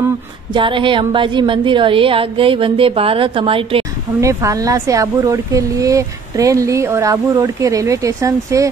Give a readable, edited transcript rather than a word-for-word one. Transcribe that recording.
हम जा रहे हैं अंबाजी मंदिर और ये आ गई वंदे भारत हमारी ट्रेन। हमने फालना से आबू रोड के लिए ट्रेन ली और आबू रोड के रेलवे स्टेशन से।